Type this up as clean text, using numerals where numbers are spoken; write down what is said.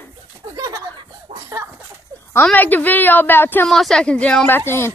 I'll make the video about 10 more seconds, then I'm about to end.